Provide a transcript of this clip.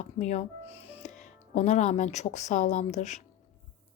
Yapmıyor. Ona rağmen çok sağlamdır.